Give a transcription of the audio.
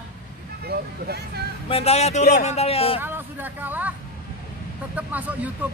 Mentalnya turun, mentalnya. Kalau sudah kalah, tetap masuk YouTube.